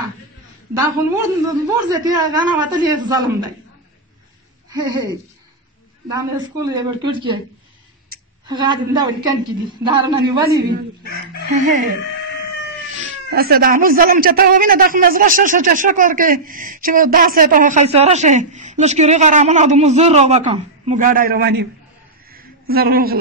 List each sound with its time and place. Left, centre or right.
0.7 s a man's voice: centre
4.6 s a man's voice: centre
8.5 s a man's voice: centre
11.6 s a man's voice: right
13.3 s a man's voice: right
22.3 s a sound: right